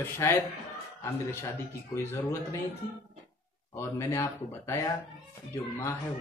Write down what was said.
शायद आमिर रशादी की कोई ज़रूरत नहीं थी। और मैंने आपको बताया जो माँ है।